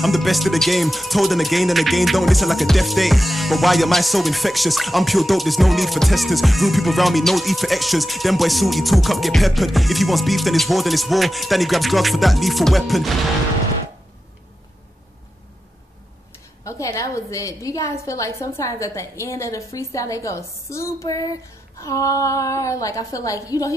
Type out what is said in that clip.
I'm the best of the game, told and again and again, don't listen like a deaf date. But why am I so infectious? I'm pure dope, there's no need for testers. Real people round me, no need for extras. Them boys salty, talk up, get peppered. If he wants beef, then it's war, then it's war. Then he grabs gloves for that lethal weapon. Okay, that was it. Do you guys feel like sometimes at the end of the freestyle they go super hard? Like, I feel like, you know, he